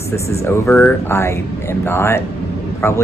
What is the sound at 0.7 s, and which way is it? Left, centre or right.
A woman's voice, centre.